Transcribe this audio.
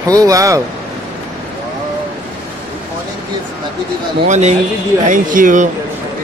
Oh wow. Morning, thank you.